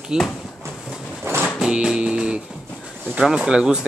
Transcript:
Aquí y esperamos que les guste.